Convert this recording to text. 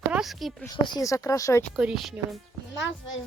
Краски, і прийшлося її закрашувати коричневим. У нас весь.